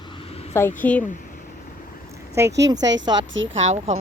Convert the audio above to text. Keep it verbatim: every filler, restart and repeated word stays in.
ใส่ครีม ใส่ครีมใส่ซอสสีขาวของ